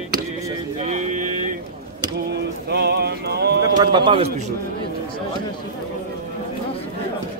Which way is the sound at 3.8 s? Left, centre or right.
Centre.